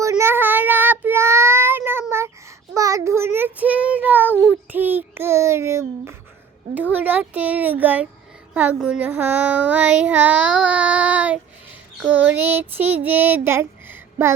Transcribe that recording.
হারা প্রাণ আমার বাঁধন ছেঁড়া উঠে কর ধরাতের গান, ফাগুন হাওয়ায় হাওয়ায় করেছি যে দান।